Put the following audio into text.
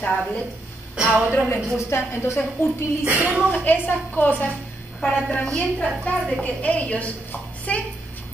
Tablet, a otros les gusta. Entonces utilicemos esas cosas para también tratar de que ellos se